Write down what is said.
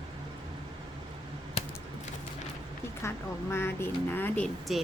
ที่คัดออกมาเด่นนะ เด่น7